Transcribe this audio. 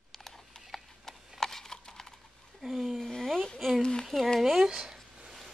Alright, and here it is.